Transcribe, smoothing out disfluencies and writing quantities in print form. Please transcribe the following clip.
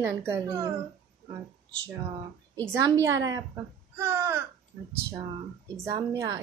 Learn कर रही हो? अच्छा, एग्ज़ाम भी आ रहा है आपका? हाँ। अच्छा, एग्ज़ाम में।